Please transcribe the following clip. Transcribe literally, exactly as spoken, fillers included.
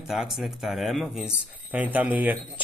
Tak, z nektarem, więc pamiętamy, jak.